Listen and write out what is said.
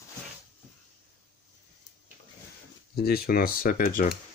Здесь у нас опять же